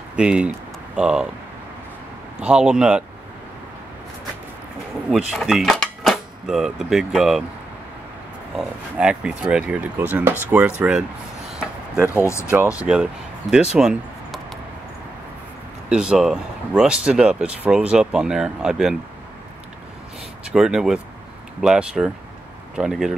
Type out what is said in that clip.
The hollow nut, which the big Acme thread here that goes in the square thread that holds the jaws together. This one is rusted up. It's froze up on there. I've been squirting it with blaster, trying to get it.